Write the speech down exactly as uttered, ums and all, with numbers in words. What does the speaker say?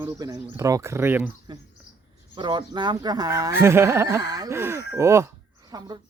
ไม่รู้ไปไหนหมด รอเครน ปลอดน้ำก็หายก็หายโอ้ โอ้ ทำรถ